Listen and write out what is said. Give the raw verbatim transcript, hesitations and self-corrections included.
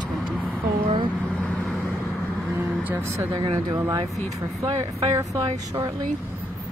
twenty-four. And Jeff said they're gonna do a live feed for Firefly shortly.